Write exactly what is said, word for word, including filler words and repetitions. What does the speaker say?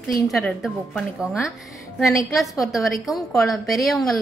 Screenshot எடுத்து book பண்ணிக்கோங்க. இந்த நெக்லஸ் பொறுத்த வரைக்கும் கொ பெரியவங்க.